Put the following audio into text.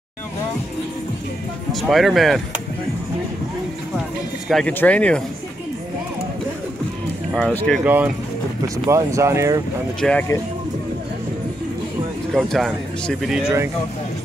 Spider-Man. This guy can train you. All right, let's get going. Gonna put some buttons on here on the jacket. It's go time. CBD drink.